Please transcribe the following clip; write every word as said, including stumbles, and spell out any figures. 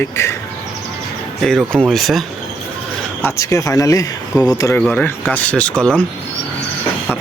ঠিক এইরকম হয়েছে। আজকে ফাইনালি কবুতরের ঘরে কাজ শেষ করলাম।